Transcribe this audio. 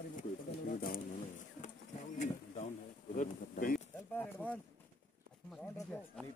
Down है उधर कहीं।